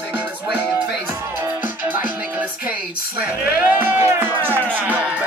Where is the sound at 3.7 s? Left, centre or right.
Right.